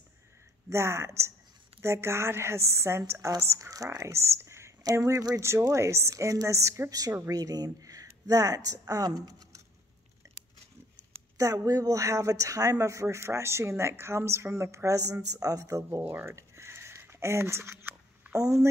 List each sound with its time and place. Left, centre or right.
0.7 s speech: right
6.9 s speech: right
11.3 s speech: right
16.0 s a sound: right
18.3 s speech: right